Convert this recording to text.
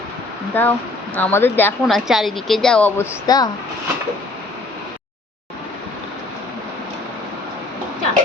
দাও আমাদের, দেখো না চারিদিকে যা অবস্থা।